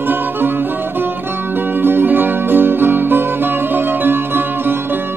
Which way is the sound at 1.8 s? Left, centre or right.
Right.